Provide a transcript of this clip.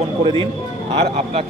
করে দিন। আর আপনাকে।